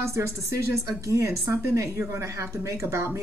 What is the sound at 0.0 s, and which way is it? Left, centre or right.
A woman's voice, right.